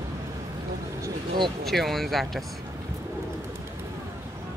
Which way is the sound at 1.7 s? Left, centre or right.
Centre.